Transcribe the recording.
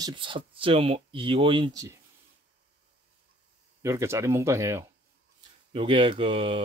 14.25인치 이렇게 짜리몽땅해요. 요게 그